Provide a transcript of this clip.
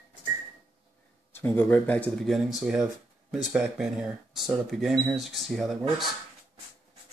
So we can go right back to the beginning. So we have Ms. Pac-Man here. Start up your game here so you can see how that works.